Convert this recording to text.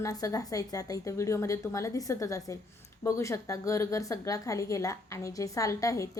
असं घासायचं. आता इथं व्हिडिओमध्ये तुम्हाला दिसतच असेल, बघू शकता गर गर सगळा खाली गेला आणि जे साल्ट आहे ते.